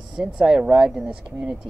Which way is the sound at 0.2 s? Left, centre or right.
Centre.